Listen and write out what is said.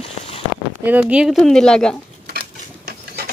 ఏదో గీకుతుంది ఇలాగా.